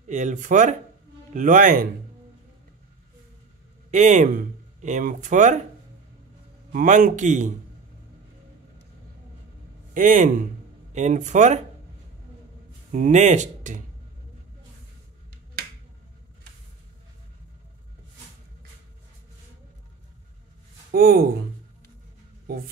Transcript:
L for lion. M, M for monkey. N, N for nest. O, O.